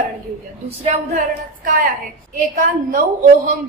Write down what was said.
घेऊया. दुसऱ्या उदाहरणात काय आहे? एका 9 ओहम.